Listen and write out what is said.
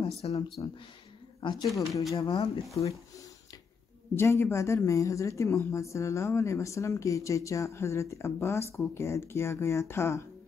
वसल्लम सुंद। अत गोबरो जवाब इत पे, जंग बदर में हज़रत मोहम्मद सल्लल्लाहु अलैहि वसल्लम के चचा हज़रत अब्बास को कैद किया गया था।